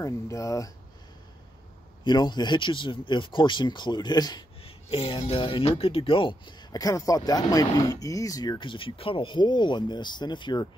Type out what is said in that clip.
And you know, the hitch is of course included, and you're good to go. I kind of thought that might be easier because if you cut a hole in this, then if you're